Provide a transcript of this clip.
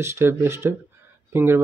Step by step finger.